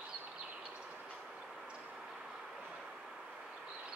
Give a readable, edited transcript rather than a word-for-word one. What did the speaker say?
(no speech)